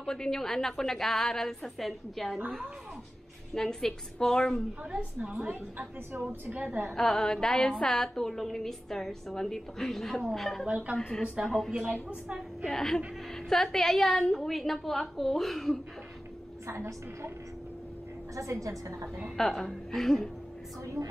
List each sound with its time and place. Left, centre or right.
0.0 s a woman's voice: centre
3.5 s a woman's voice: centre
5.2 s a woman's voice: centre
6.9 s a woman's voice: centre
10.7 s speech: right
11.0 s a woman's voice: centre
11.7 s a woman's voice: centre
12.6 s a woman's voice: centre
16.6 s a woman's voice: right
18.3 s a woman's voice: right
19.3 s a woman's voice: centre
20.8 s a woman's voice: right